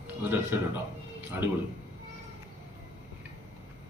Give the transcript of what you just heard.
ഒരു രക്ഷയില്ല കേട്ടോ, അടിപൊളി.